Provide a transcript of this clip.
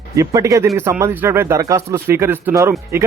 ఇప్పటికే దీనికి సంబంధించినటువంటి దరఖాస్తులు స్వీకరిస్తున్నారు. ఇక